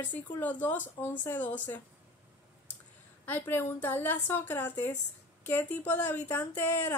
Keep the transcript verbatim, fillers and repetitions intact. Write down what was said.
Versículo dos, once, doce. Al preguntarle a Sócrates qué tipo de habitante era,